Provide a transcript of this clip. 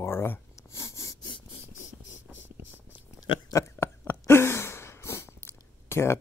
Cap.